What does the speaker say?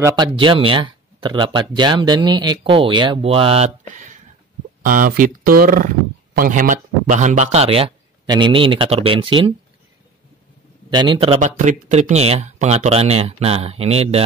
Terdapat jam ya, terdapat jam, dan ini eco ya buat fitur penghemat bahan bakar ya. Dan ini indikator bensin. Dan ini terdapat trip-tripnya ya, pengaturannya. Nah, ini.